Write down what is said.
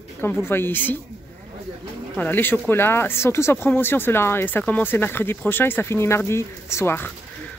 Comme vous le voyez ici. Voilà, les chocolats sont tous en promotion ceux-là, hein, et ça commence mercredi prochain et ça finit mardi soir.